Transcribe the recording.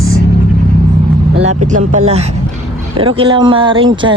Malapit lang pala. Pero kailangan maring dyan.